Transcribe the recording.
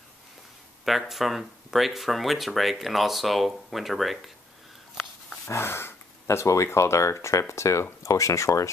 Back from break from winter break and also winter break. That's what we called our trip to Ocean Shores.